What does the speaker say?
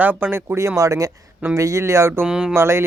பண்ணக்கூடிய மாடுங்க. நம்ம வெயில் ஆகட்டும் மழையில.